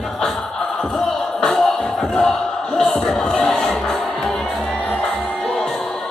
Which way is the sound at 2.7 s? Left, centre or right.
Centre.